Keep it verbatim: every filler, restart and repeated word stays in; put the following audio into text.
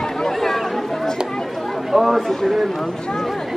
Oh, c'est.